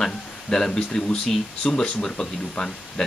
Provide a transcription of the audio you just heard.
Dalam distribusi sumber-sumber penghidupan dan